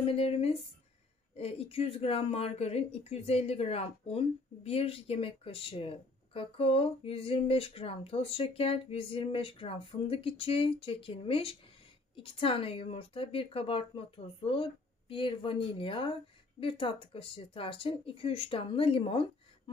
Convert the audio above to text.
Malzemelerimiz 200 gram margarin, 250 gram un, 1 yemek kaşığı kakao, 125 gram toz şeker, 125 gram fındık içi çekilmiş, 2 tane yumurta, 1 kabartma tozu, 1 vanilya, 1 tatlı kaşığı tarçın, 2-3 damla limon.